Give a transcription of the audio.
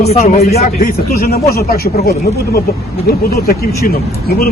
Чого, як, дивіться, тут же не можна так, що проходити. Ми будемо будувати таким чином. Ми будемо.